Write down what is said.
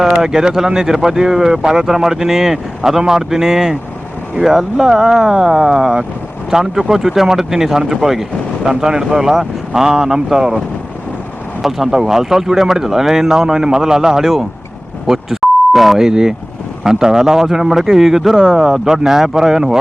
ಗೆದ್ದೆ ಸಲ ನೀ ತಿರುಪತಿ ಪಾದಯಾತ್ರೆ ಮಾಡ್ತೀನಿ, ಅದು ಮಾಡ್ತೀನಿ, ಇವೆಲ್ಲ ಸಣ್ಣ ಚುಕ್ಕೋ ಚುತೆ ಮಾಡ್ತೀನಿ. ಸಣ್ಣ ಚುಕ್ಕೊಳಗೆ ಸಣ್ಣ ಸಣ್ಣ ಇರ್ತಾವಲ್ಲ, ಹಾಂ, ನಂಬ್ತಾರವರು. ಹೊಲ್ಸ್ ಅಂತಾವು ಹೊಲ್ಸು ಹೊಲ್ಸು ವಿಡಿಯೋ ಮಾಡಿದಲ್ಲ ನೀನು. ನಾವು ನಿನ್ನ ಮೊದಲೆಲ್ಲ ಹಳಿವು ಹುಚ್ಚು ಐದಿ ಅಂಥವೆಲ್ಲ ಹೊಲ್ಸು ವಿಡಿಯೋ ಮಾಡೋಕ್ಕೆ ಈಗಿದ್ರೆ ದೊಡ್ಡ ನ್ಯಾಯಪರ ಏನು.